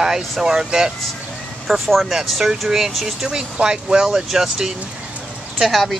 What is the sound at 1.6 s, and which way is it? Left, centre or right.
Speech, centre.